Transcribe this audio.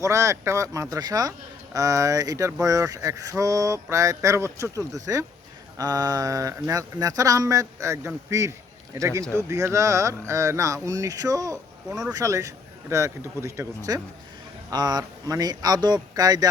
করা একটা মাদ্রাসা, এটার বয়স 100 প্রায় 13 বছর চলতেছে। নেসার আহমেদ একজন পীর, এটা কিন্তু 2000 না 1915 সালে এটা কিন্তু প্রতিষ্ঠা করছে। আর মানে আদব কায়দা।